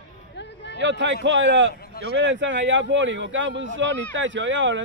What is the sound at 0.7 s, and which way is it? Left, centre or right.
Speech, right.